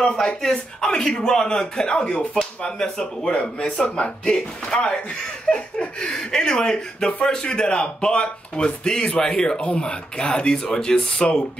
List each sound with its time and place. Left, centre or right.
0.4 s speech: centre